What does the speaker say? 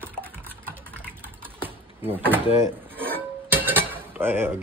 I'm gonna put that back.